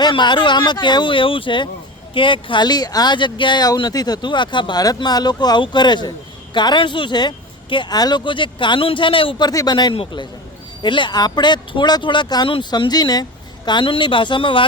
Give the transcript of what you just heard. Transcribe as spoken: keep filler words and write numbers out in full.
હવે મારું આમાં કહેવું એવું છે કે ખાલી આ જગ્યાએ આવું નથી થતું, આખા ભારતમાં આ લોકો આવું કરે છે. કારણ શું છે કે આ લોકો જે કાનૂન છે ને એ ઉપરથી બનાવીને મોકલે છે. એટલે આપણે થોડા થોડા કાનૂન સમજીને કાનૂનની ભાષામાં વાત.